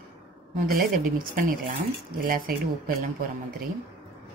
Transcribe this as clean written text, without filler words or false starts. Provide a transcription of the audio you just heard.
முதல்ல இதை இப்படி மிக்ஸ் பண்ணிடலாம், எல்லா சைடும் உப்பு எல்லாம் போகிற மாதிரி.